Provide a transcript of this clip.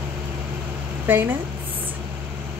Bayonets.